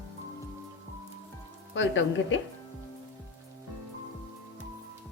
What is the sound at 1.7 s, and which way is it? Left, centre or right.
Speech, left.